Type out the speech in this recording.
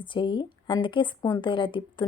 చెయ్యి, అందుకే స్పూన్తో ఇలా తిప్పుతూ.